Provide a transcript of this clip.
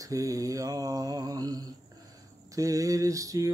Tir.